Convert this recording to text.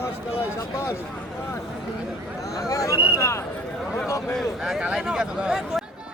কালাই ঠিক আছে।